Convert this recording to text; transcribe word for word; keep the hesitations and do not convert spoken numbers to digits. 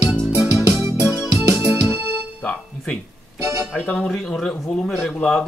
Tá, enfim. Aí tá num volume regulado.